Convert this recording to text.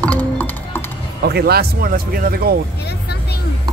Okay, last one. Let's get another gold. It is something.